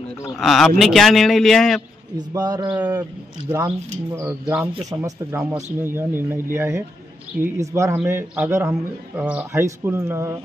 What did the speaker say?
आपने क्या निर्णय लिया है? इस बार ग्राम के समस्त ग्रामवासी ने यह निर्णय लिया है कि इस बार हमें अगर हम हाई स्कूल।